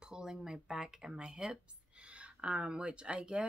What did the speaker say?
pulling my back and my hips, which I guess.